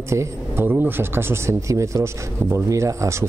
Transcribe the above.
Por unos escasos centímetros volviera a su